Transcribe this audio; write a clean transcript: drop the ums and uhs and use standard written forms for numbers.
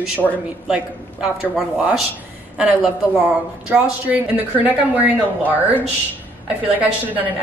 Short, like after one wash. And I love the long drawstring. In the crewneck, I'm wearing a large. I feel like I should have done an